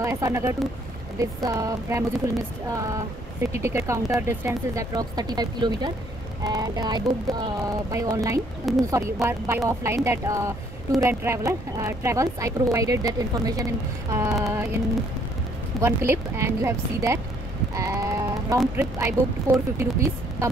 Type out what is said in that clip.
SR Nagar to this Ramoji Film City ticket counter distance is approx 35 kilometer, and I booked by online, sorry, by offline, that Tour and Travels. I provided that information in one clip, and you have seen that. Round trip I booked 450 rupees.